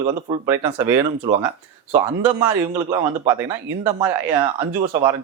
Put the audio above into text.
வந்து full brightness வேணும்னு சொல்லுவாங்க. ஸோ அந்த மாதிரி இவங்களுக்குலாம் வந்து பார்த்தீங்கன்னா இந்த மாதிரி 5 வருஷம் வாரண்டி.